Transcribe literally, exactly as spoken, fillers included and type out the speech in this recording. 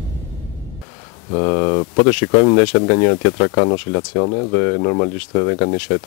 Po të shikojmë, ndeshjet nga njëra tjetra kanë oscilacione dhe normalisht edhe nga ndeshja.